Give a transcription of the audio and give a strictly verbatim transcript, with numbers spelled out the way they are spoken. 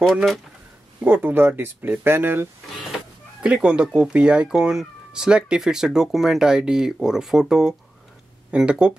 Corner, go to the display panel, click on the copy icon, select if it's a document I D or a photo. In the copy